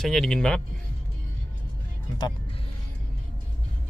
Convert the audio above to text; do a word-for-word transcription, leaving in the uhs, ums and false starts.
C-nya dingin banget. Mantap.